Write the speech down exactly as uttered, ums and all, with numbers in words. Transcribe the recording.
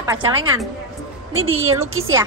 Pacelengan. Ini dilukis ya?